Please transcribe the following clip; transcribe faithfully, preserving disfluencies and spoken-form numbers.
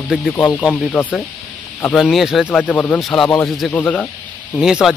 দিক দিয়ে call complete আছে, আপনারা নিয়ে এসে চালাইতে পারবেন, সারা বাংলাদেশের যে কোনো জায়গা নিয়ে চালাইতে।